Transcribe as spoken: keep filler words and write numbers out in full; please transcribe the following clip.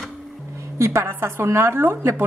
Y para sazonarlo le ponemos